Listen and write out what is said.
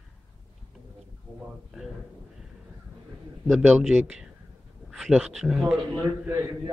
De Belgic Vluchteling.